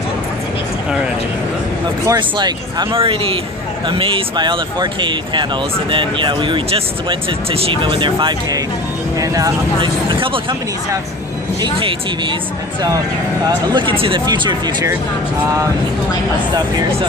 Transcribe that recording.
All right. Of course, like, I'm already amazed by all the 4K panels, and then, you know, we just went to Toshiba with their 5K, and a couple of companies have 8K TVs, and so a look into the future stuff here. So.